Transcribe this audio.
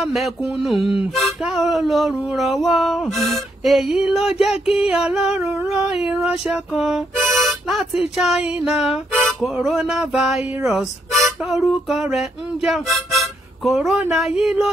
Mẹ̀kúnnù tá olórun rọwọ́. Èyí ló jẹ́ kí Ọlọ́run rán ìránṣẹ́ kan láti China, coronavirus lórúkọ rẹ̀ ń jẹ́. Corona yìí ló.